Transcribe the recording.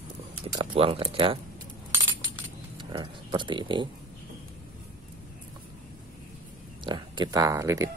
Kita buang saja. Nah, seperti ini. Nah, kita lilit.